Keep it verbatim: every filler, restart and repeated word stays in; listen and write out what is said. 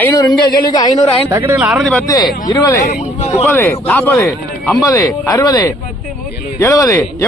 ஐநூறு இங்க கேள்விக்கு ஐநூறு. டக்கு அறுநூத்தி பத்து, இருபது, முப்பது, நாற்பது, ஐம்பது, அறுபது, எழுபது.